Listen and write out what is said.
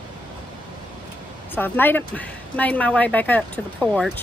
So I've made my way back up to the porch.